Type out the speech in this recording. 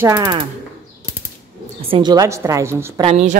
Já acendi lá de trás, gente. Pra mim já